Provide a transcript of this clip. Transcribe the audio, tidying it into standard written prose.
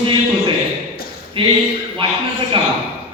येत होते ते वाटण्याचं काम.